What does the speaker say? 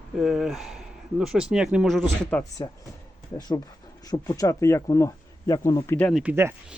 Ну, щось ніяк не можу розхитатися, щоб почати, як воно піде, не піде.